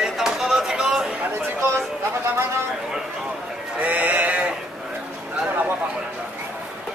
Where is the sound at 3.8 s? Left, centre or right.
Right.